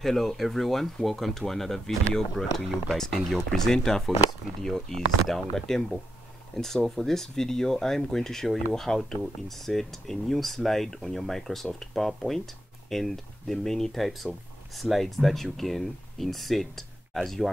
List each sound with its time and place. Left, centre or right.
0.0 s speech: centre